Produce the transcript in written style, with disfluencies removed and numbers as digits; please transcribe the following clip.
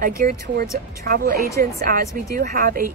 geared towards travel agents, as we do have a